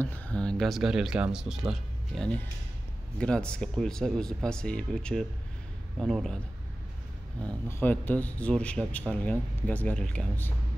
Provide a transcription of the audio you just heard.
Gaz gorelkamiz, do'stlar, ya'ni gradusga qo'yilsa, o'zi pasayib, o'chib yonaveradi. Nihoyatda zo'r ishlab chiqarilgan gaz gorelkamiz.